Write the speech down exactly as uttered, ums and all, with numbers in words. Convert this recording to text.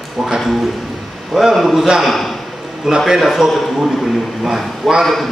Wakati ule. Kwa hiyo ndugu zangu, tunapenda sote turudi kwenye udiwani, tuanze.